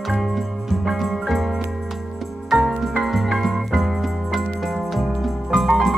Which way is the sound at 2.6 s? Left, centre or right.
Centre.